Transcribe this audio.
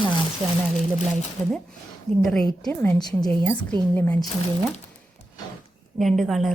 ലാർജാണ് available ആയിട്ടുള്ളത്. ഇതിന്റെ rate mention ചെയ്യാം, സ്ക്രീനിൽ മെൻഷൻ ചെയ്യാം. രണ്ട് കളർ.